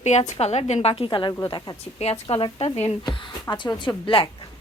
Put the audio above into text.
পেঁয়াজ কালার, দেন বাকি কালারগুলো দেখাচ্ছি। পেঁয়াজ কালারটা, দেন আছে হচ্ছে ব্ল্যাক।